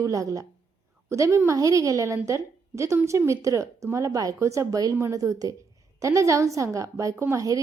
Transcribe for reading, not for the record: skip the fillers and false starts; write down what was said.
लागला. उद्या मी माहेरी गेल्यानंतर जे तुमचे मित्र तुम्हाला बायकोचा बैल म्हणत होते त्यांना जाऊन सांगा, बायको माहेरी.